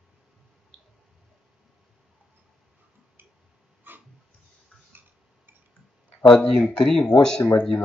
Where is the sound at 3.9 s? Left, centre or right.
Right.